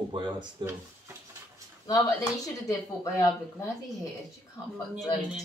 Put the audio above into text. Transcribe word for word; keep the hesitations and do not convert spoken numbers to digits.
Fort Boyard still. No, but then you should have did Fort Boyard with Gladiators. You can't put those.